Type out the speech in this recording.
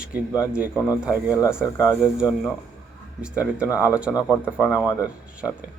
বা যে কোনো থাই গ্লাসের কাজের জন্য বিস্তারিত আলোচনা করতে পারেন আমাদের সাথে।